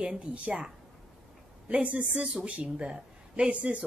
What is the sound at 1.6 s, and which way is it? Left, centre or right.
Speech, right.